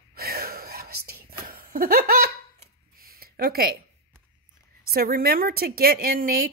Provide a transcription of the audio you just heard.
That was deep. Okay. So remember to get in nature.